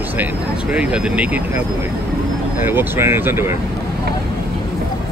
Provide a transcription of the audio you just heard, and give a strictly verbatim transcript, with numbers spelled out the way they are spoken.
Site in Times Square, you have the naked cowboy, and it walks around in his underwear.